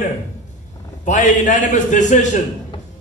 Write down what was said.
By unanimous decision.